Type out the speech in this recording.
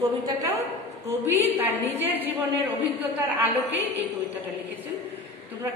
কবিতাটাও কবি তার নিজের জীবনের অভিজ্ঞতার আলোকেই এই কবিতাটা লিখেছেন। তোমরা।